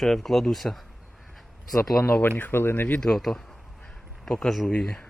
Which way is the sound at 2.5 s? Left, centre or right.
Left.